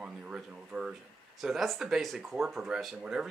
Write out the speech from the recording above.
On the original version. So that's the basic chord progression. Whatever